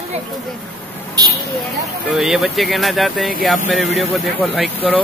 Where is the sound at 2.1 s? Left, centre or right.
Centre.